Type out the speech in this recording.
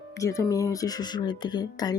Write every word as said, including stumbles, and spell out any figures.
যেহেতু মেয়ে হয়েছে শ্বশুরবাড়ির থেকে তাড়িয়ে।